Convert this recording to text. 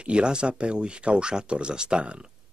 i razapeo ih kao šator za stan.